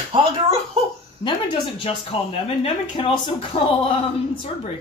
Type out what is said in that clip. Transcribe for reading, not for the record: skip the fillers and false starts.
Kagero? Neman doesn't just call Neman. Neman can also call Swordbreaker.